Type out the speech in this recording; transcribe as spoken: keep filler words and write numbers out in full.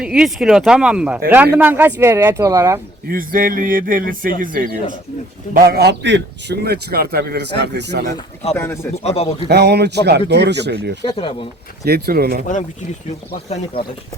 yüz kilo tamam mı? Evet. Randıman kaç verir et olarak? Yüzde elli yedi elli sekiz veriyor. Bak Abdil, şunu da çıkartabiliriz kardeş sana. İki tane seç. Abi, Ha, onu çıkar, doğru söylüyor. Getir abi onu. Getir onu. Adam küçük istiyor. Bak sen ne kardeş.